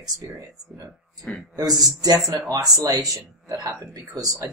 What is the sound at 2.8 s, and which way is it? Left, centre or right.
Speech, right.